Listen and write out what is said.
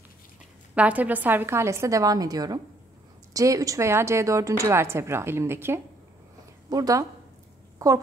Vertebra cervicalis ile devam ediyorum. C3 veya C4. Vertebra elimdeki. Burada corpus